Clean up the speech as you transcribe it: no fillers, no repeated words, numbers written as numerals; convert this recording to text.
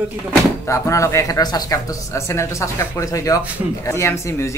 তো আপোনালোকে এখেতৰ চেনেলটো ছাবস্ক্ৰাইব কৰি থৈ দিয়ক, CMC music.